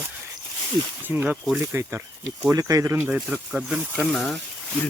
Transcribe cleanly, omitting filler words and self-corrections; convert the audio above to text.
ಹಿಂಗೆ ಕೋಲಿ ಕೈತಾರೆ. ಈ ಕೋಲಿ ಕೈದ್ರಿಂದ ಇದ್ರ ಕಬ್ಬಿನ ಕನ್ನ ಇಲ್ಲಿ.